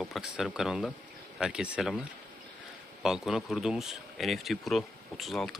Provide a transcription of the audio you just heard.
Topraksız Tarım kanalından herkese selamlar. Balkona kurduğumuz NFT Pro 36.